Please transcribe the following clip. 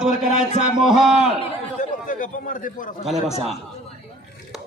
वर करायचा मोहळ. खाली बसा.